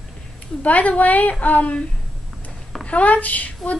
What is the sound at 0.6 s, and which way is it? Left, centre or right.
Child singing, left.